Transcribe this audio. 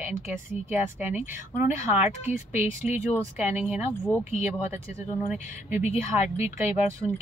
कैसी क्या स्कैनिंग, उन्होंने हार्ट की स्पेशली जो स्कैनिंग है ना वो की है बहुत अच्छे से। तो उन्होंने बेबी की हार्ट बीट कई बार सुन।